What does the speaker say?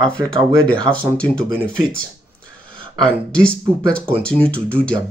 Africa where they have something to benefit. And these puppets continue to do their